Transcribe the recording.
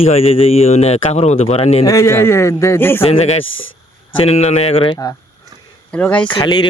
কি হয় যে ইয়ে মানে কাপড়ের মধ্যে ভরা নিয়ে এই যে গাছ চেনেন না নয়া করে। Hello guys. খালি।